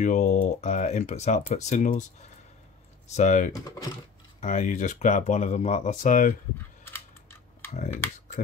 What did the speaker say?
Your inputs output signals. So you just grab one of them like so. And you just clip.